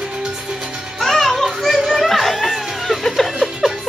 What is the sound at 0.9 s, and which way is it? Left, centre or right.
Music, centre.